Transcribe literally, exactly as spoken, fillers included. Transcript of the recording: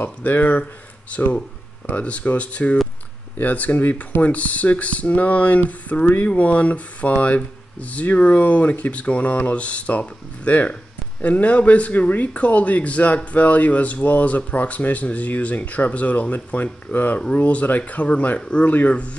There. So uh, this goes to, yeah, it's gonna be zero point six nine three one five zero, and it keeps going on. I'll just stop there. And now basically recall the exact value as well as approximations using trapezoidal midpoint uh, rules that I covered my earlier